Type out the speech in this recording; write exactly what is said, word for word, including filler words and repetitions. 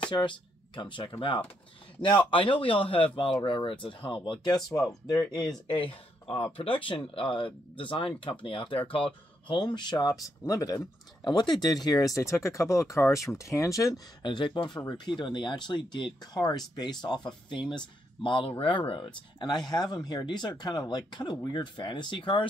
Cars, come check them out. Now, I know we all have model railroads at home. Well, guess what? There is a uh, production uh, design company out there called Home Shops Limited. And what they did here is they took a couple of cars from Tangent and they took one from Rapido, and they actually did cars based off of famous model railroads. And I have them here. These are kind of like kind of weird fantasy cars.